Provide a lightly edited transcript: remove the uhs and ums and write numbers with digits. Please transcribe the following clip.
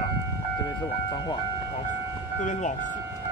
这边是往彰化，这边是往。